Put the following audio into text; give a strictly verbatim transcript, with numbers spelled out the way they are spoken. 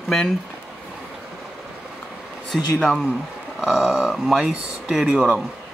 Sigillum Mysteriorum.